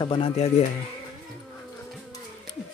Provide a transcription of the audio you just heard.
बना दिया गया है।